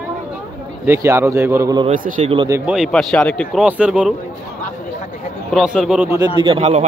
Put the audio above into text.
দেখি আরো যে গরুগুলো রয়েছে সেগুলো দেখবো। এই পাশে আরেকটি ক্রসের গরু, ক্রসের গরু দুধের দিকে ভালো হয়।